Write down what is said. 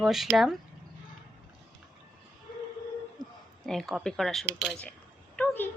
বসলাম, কপি করা শুরু করেছে। টুকি।